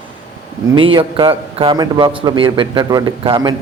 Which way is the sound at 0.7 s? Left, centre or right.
Right.